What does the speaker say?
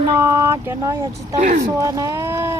No, cov no yog tsis tau ntxhua na.